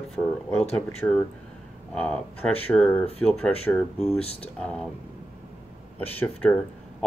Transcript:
For oil temperature, pressure, fuel pressure, boost, a shifter.